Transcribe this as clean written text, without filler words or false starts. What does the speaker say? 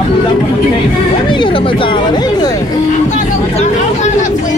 Let me get them $1. They good.